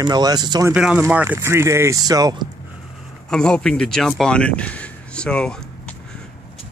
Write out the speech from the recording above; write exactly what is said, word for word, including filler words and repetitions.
M L S. It's only been on the market three days, so I'm hoping to jump on it. So.